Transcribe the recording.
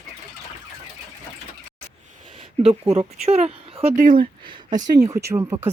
До курок вчора ходили, а сьогодні хочу вам показати.